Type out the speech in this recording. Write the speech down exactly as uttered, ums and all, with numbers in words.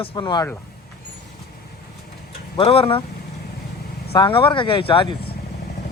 पण वाढला, बरोबर ना? सांगा बरं का घ्यायच्या आधीच.